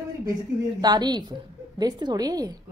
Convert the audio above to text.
मेरी बेइज्जती हुई है। तारीफ बेइज्जती थोड़ी है ये।